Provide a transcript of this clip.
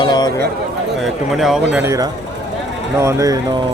ஆகுது, 8 மணி ஆகும்னு நினைக்கிறேன். இன்னும்.